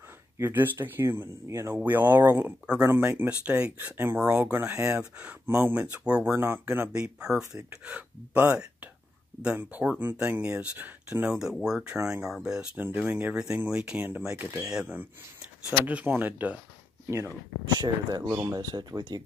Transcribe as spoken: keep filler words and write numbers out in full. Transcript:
You're just a human. You know, we all are gonna make mistakes, and we're all gonna have moments where we're not gonna be perfect. But the important thing is to know that we're trying our best and doing everything we can to make it to heaven. So I just wanted to, you know, share that little message with you.